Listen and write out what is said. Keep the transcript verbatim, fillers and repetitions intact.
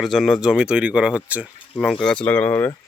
জন্য জমি তৈরি করা হচ্ছে, লঙ্কা গাছ লাগানো হবে।